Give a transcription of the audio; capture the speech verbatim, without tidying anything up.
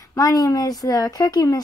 My name is the Cookie Mister.